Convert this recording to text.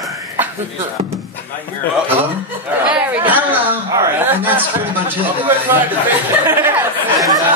Hello? There we go. Hello. And that's pretty much it. And,